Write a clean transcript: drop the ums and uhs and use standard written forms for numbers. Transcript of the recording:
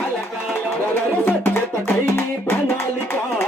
స్వచ్ఛతకై ప్రణాళిక.